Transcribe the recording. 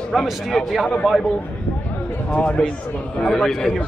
Ramage Stewart, do you have a Bible? I would like to hear your